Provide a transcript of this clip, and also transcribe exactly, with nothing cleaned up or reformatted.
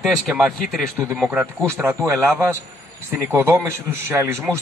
Και μαχήτριες του Δημοκρατικού Στρατού Ελλάδας στην οικοδόμηση του σοσιαλισμού.